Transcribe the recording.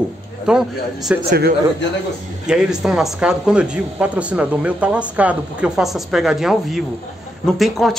Então, você viu? E aí eles estão lascados. Quando eu digo, o patrocinador meu tá lascado, porque eu faço as pegadinhas ao vivo. Não tem corte.